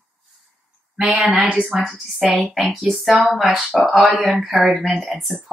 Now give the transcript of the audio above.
Maya and I just wanted to say thank you so much for all your encouragement and support.